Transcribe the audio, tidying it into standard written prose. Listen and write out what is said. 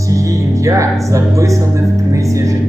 Її ім'я записане в книзі життя.